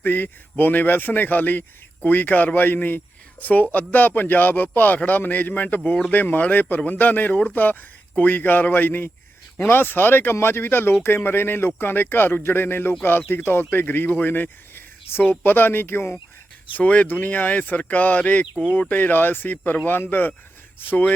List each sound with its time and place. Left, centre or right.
0.0 s speech: left
16.7 s speech: left